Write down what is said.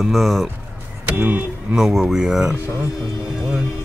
Up. You know where we at.